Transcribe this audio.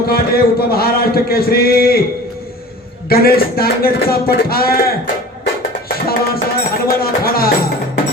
काटे उपमहाराष्ट्र केसरी गणेश दांगटचा पठ्ठा आहे. शाबास आहे हनुमान आखाडा.